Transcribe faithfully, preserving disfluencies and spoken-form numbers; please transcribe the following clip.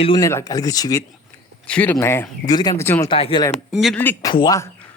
รู้ในหลักอะไรคือชีวิต ชีวิตแบบไหน อยู่ด้วยกันไปจนวันตายคืออะไรยึดเรียกผัว